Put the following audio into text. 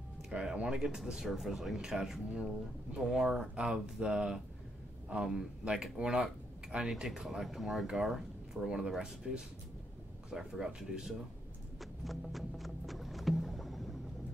Alright, I want to get to the surface and catch more of the, like, we're not, I need to collect more agar for one of the recipes, because I forgot to do so.